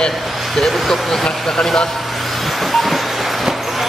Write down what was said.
テーブルトップに差し掛かります。